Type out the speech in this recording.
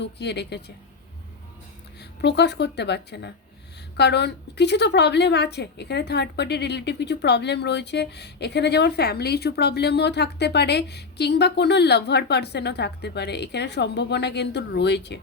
লুকিয়ে রেখেছে, প্রকাশ করতে পারছে না, কারণ কিছু তো প্রবলেম আছে এখানে। Third party relative কিছু প্রবলেম রয়েছে এখানে, যেমন ফ্যামিলি ইস্যু প্রবলেমও থাকতে পারে কিংবা কোনো লাভার পার্সনও থাকতে পারে। এখানে সম্ভাবনা কিন্তু রয়েছে।